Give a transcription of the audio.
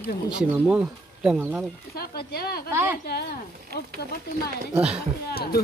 Chỉ mà mua, pliag mas nqa.